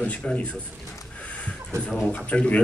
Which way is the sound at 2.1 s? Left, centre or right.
Left.